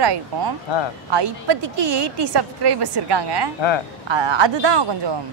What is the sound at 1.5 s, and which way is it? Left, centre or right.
Speech, right.